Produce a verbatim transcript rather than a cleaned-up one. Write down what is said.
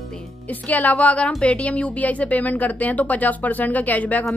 हैं। इसके अलावा अगर हम पेटीएम U P I से पेमेंट करते हैं तो पचास परसेंट का कैशबैक हमें।